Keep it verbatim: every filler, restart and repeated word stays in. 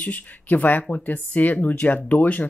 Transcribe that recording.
Que vai acontecer no dia dois, na